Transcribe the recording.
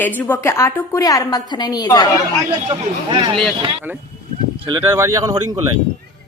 যুবককে আটক করে আরামবাগ থানায় নিয়ে যায়। ছেলেটার বাড়ি এখন হরিণখোলায়।